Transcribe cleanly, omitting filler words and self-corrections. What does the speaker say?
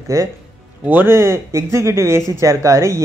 இருக்குது. ஒரு executive AC சேர் car.